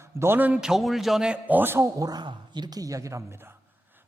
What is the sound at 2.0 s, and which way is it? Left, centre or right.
Speech, right.